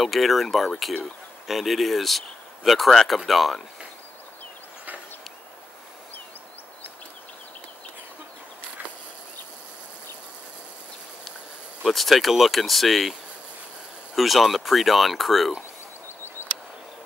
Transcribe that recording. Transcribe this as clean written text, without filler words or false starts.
Tailgator and Barbecue, and it is the crack of dawn. Let's take a look and see who's on the pre-dawn crew.